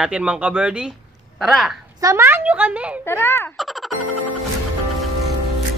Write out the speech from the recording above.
Natin mga ka-birdie. Tara! Samahan nyo kami! Tara!